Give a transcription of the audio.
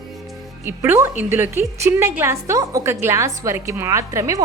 ఇప్పుడు ఇందులోకి చిన్న గ్లాస్తో ఒక గ్లాస్ వరకు మాత్రమే.